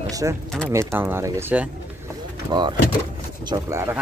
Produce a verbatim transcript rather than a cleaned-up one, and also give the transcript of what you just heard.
O'sha mana metanlarigacha bor. Choklari.